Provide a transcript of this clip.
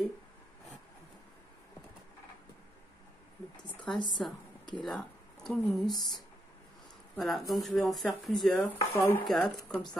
Le petit strass qui est là, tout minus. Voilà, donc je vais en faire plusieurs, 3 ou 4 comme ça.